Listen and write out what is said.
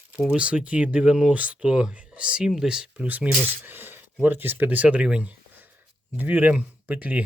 По висоті 97 десь плюс-мінус. Вартість 50 гривень. Дві рем петлі.